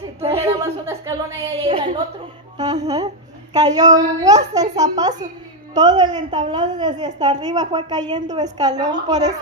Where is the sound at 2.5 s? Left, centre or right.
Centre.